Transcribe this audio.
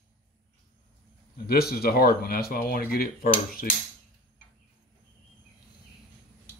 This is the hard one. That's why I want to get it first. See?